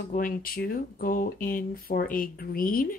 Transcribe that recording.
I'm going to go in for a green.